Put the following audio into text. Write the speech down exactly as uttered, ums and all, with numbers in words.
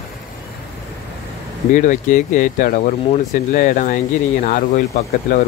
வீடு வைக்கிறதுக்கு ஏற்ற இடம். ஒரு மூணு சென்டில் இடம் வாங்கி நீங்கள் நாகர்கோவில் பக்கத்தில் ஒரு.